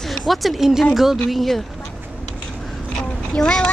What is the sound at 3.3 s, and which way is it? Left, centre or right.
Speech, centre.